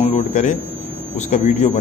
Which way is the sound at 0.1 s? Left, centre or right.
Left.